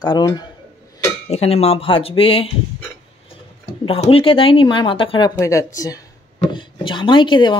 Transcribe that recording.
কারণ এখানে মা ভাজবে। রাহুলকে দেয়নি, মার মাথা খারাপ হয়ে যাচ্ছে। জামাইকে দেওয়া।